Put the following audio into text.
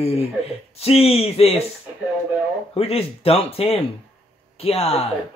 Jesus. Who just dumped him? God.